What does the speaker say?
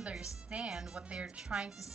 Understand what they're trying to